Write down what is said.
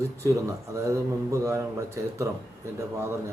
സ്തുതിച്ചിരുന്ന, അതായത് മുമ്പ് കാലമുള്ള ചരിത്രം എന്റെ ഫാദർ.